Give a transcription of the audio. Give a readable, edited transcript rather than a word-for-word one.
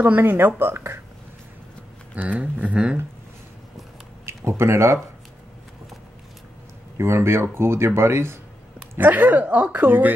Little mini notebook. Open it up. You want to be all cool with your buddies? You go. All cool. You get